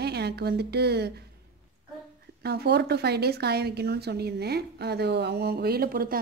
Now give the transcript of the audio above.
எனக்கு வந்துட்டு நான் 4 to 5 days காய வைக்கணும்னு சொல்லியிருந்தேன். அது அவங்க வெயிலை பொறுத்து.